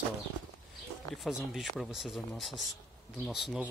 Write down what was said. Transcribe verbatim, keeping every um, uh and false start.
Pessoal, queria fazer um vídeo para vocês das nossas, do nosso novo